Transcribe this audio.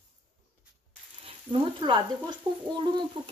No outro lado, eu vou o lume um pouquinho.